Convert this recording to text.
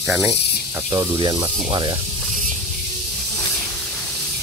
Cane atau durian Mas Muar ya.